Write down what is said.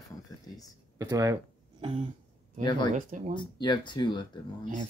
F-150s. But do I have a lifted one? You have two lifted ones. I have